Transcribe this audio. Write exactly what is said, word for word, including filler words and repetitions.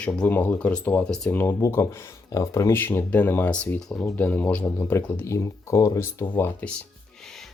Щоб ви могли користуватися цим ноутбуком в приміщенні, де немає світла, ну, де не можна, наприклад, їм користуватись.